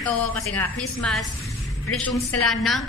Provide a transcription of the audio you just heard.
Kasi nga Christmas, resume sila ng